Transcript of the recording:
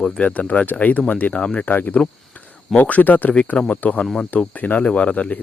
ಭವ್ಯ, ಧನರಾಜ್ 5 ಮಂದಿ ನಾಮಿನೇಟ್ ಆಗಿದ್ರು. ಮೋಕ್ಷಿತಾ, ತ್ರಿವಿಕ್ರಮ್ ಮತ್ತು ಹನುಮಂತು ಫಿನಾಲೆ ವಾರದಲ್ಲಿ.